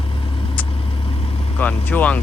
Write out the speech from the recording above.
ก่อนช่วง